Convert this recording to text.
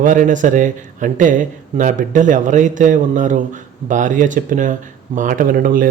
ఎవరైనా సరే, అంటే నా బిడ్డలు ఎవరైతే ఉన్నారో భార్య చెప్పిన మాట వినడం లేదు.